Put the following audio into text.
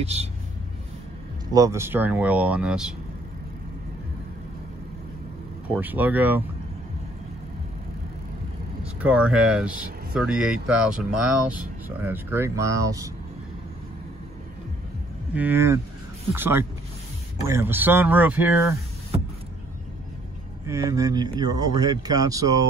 Love the steering wheel on this. Porsche logo. This car has 38,000 miles, so it has great miles. And looks like we have a sunroof here. And then your overhead console.